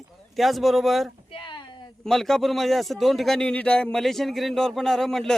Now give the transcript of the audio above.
त्याचबरोबर मलकापूरमध्ये असं दोन ठिकाणी युनिट आहे. Malaysian green dwarf नारळ म्हटलं.